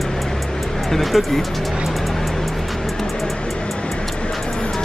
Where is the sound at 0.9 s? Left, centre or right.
Centre.